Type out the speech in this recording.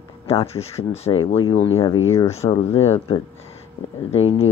Doctors couldn't say, well, you only have a year or so to live, but they knew.